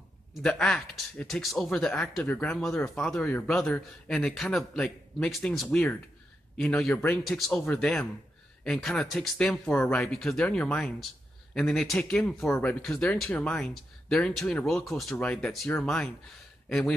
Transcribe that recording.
The act. It takes over the act of your grandmother or father or your brother, and it kind of like makes things weird. You know, your brain takes over them and kind of takes them for a ride because they're in your minds. And then they take him for a ride because they're into your mind. They're into a roller coaster ride that's your mind. And when